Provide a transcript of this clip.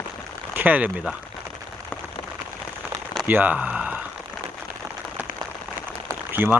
캐야 됩니다. 이야, 비만.